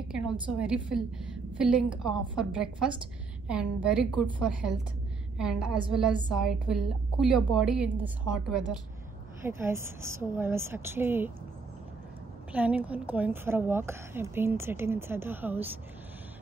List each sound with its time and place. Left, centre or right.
0.3 s a woman's voice: centre
12.5 s a woman's voice: centre